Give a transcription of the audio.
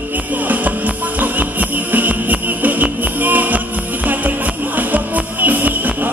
(no speech)